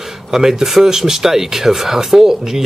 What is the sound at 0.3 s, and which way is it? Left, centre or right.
Speech, centre.